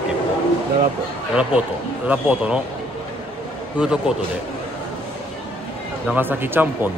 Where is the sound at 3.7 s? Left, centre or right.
Centre.